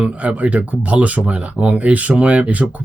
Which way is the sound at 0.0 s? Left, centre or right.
Right.